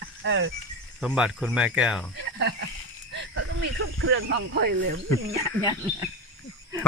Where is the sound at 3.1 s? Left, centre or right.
Right.